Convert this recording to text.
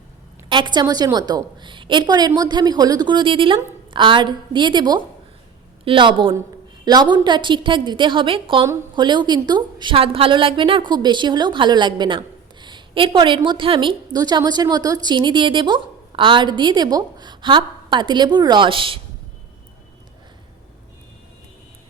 1 চামচের মতো। এরপর এর মধ্যে আমি হলুদ গুঁড়ো দিয়ে দিলাম আর দিয়ে দেব লবণ। লবণটা ঠিকঠাক দিতে হবে, কম হলেও কিন্তু স্বাদ ভালো লাগবে না আর খুব বেশি হলেও ভালো লাগবে না। এরপর এর মধ্যে আমি 2 চামচের মতো চিনি দিয়ে দেব আর দিয়ে দেব হাফ পাতিলেবুর রস।